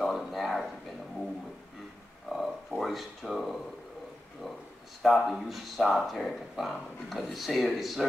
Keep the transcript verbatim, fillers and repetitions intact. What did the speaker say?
Start a narrative and a movement uh, first to uh, uh, stop the use of solitary confinement, because it serves, it serves.